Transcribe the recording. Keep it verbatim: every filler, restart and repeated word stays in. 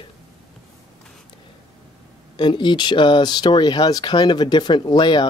And each uh, story has kind of a different layout.